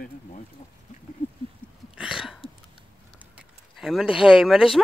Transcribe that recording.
Mooi zo. Hé, maar dat is.